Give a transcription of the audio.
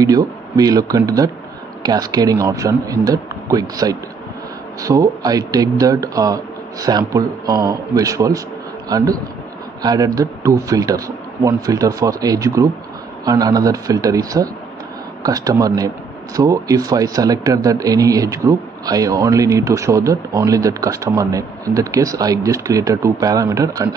Video we look into that cascading option in that QuickSight. So I take that sample visuals and added the two filters, one filter for age group and another filter is a customer name. So if I selected that any age group, I only need to show that only that customer name. In that case, I just created two parameter and